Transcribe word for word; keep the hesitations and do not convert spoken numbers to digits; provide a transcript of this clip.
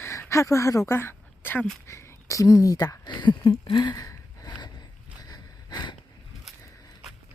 하루하루가 참 깁니다.